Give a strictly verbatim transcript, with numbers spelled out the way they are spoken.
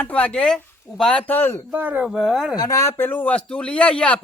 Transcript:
આઠ વાગે ઊભા થઈ. બરોબર. અને આ પેલું વસ્તુ લઈ આવીએ.